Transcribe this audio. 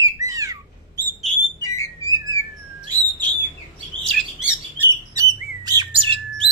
(no speech)